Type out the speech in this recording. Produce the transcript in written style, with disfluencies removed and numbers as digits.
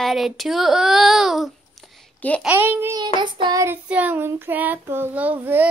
To get angry and I started throwing crap all over.